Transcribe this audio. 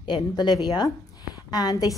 in Bolivia, and they